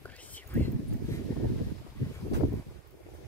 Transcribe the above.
Красивые.